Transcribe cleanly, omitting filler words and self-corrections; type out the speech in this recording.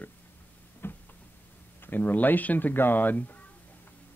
In relation to God.